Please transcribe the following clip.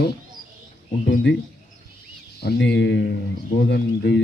ఉంటుంది. అన్ని బోధన్ డివిజన్.